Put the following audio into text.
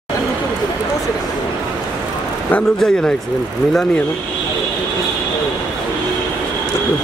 Ma'am रुक जाइए ना एक सेकंड, मिला नहीं है ना।